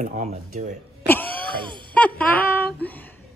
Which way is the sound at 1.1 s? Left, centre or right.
Centre.